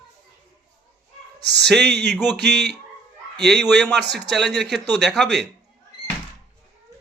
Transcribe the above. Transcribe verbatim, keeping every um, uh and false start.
সেই ইগো কি এই ওএমআর সিট চ্যালেঞ্জের ক্ষেত্রেও দেখাবে?